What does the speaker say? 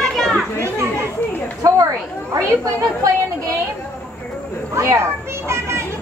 Tori, are you going to play in the game? Yeah.